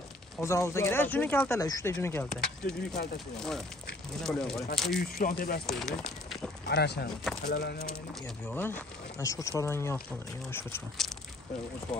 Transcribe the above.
Hozir olsa kerak, juni kaltalar, 3 ta juni kalta. 3 ta juni kaltasi bor. Mana. Mana 100 ton tepasida edi. Arashan. Kalalarni Gap yo'q, a. Mana shu qo'chqor menga yoqdi, mana shu qo'chqor. Qo'chqor.